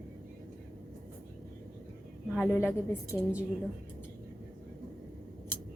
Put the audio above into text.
ভালো লাগে বেশ গেঞ্জিগুলো।